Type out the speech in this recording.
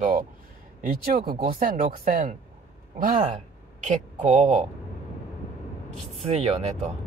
ど、1億5000、6000は結構きついよねと。